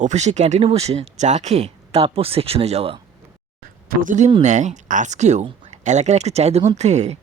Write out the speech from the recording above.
অফিসে ক্যান্টিনে বসে চা খেয়ে তারপর সেকশনে যাওয়া। প্রতিদিন ন্যায় আজকেও এলাকার একটা চায়ের দোকান থেকে।